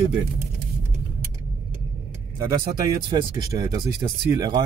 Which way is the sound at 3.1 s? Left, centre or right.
Centre.